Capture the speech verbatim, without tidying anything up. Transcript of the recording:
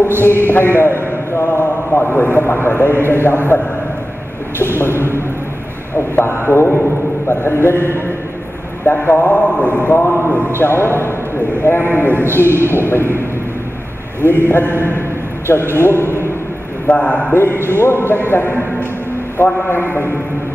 Cũng xin thay lời cho mọi người có mặt ở đây, cho giáo phận, chúc mừng ông bà cố và thân nhân đã có người con, người cháu, người em, người chị của mình hiến thân cho Chúa. Và bên Chúa chắc chắn con em mình.